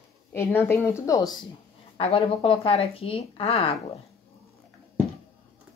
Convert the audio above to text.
Ele não tem muito doce. Agora eu vou colocar aqui a água.